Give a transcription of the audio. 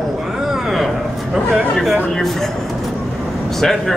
Wow. Okay. You sat here.